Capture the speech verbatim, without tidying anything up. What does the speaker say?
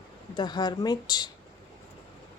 The Hermit.